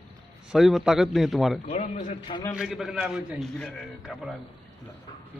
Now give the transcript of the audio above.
शरीर में ताकत नहीं है तुम्हारे। गरम में से ठंडा में के बकना आवे चाहिए कपड़ा।